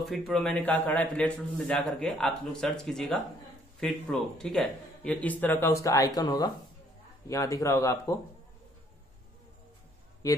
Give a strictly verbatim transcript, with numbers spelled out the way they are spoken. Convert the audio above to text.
Fit pro मैंने कहा खड़ा है, प्ले स्टोर में जा करके आप लोग सर्च कीजिएगा फिट प्रो, ठीक है। ये इस तरह का उसका आइकन होगा, यहाँ दिख रहा होगा आपको। ये।